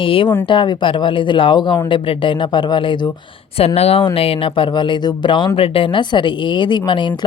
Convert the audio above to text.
ఏ ఉంటే అవి పర్వాలేదు, లావుగా ఉండే బ్రెడ్ అయినా పర్వాలేదు, సన్నగా ఉన్నాయైనా పర్వాలేదు, బ్రౌన్ బ్రెడ్ అయినా సరే, ఏది మన ఇంట్లో.